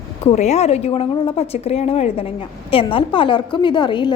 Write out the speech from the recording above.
കുറേ ആരോഗ്യ ഗുണങ്ങളുള്ള പച്ചക്കറിയാണ് വഴുതനങ്ങ. എന്നാൽ പലർക്കും ഇതറിയില്ല.